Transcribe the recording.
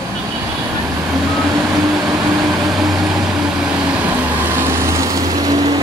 (no speech)